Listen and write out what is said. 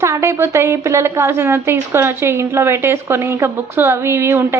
Start అయిపోతాయి. పిల్లలకి కావాల్సిన తీసుకొని వచ్చి ఇంట్లో పెట్టేసుకొని ఇంకా బుక్స్ అవి ఇవి ఉంటాయి.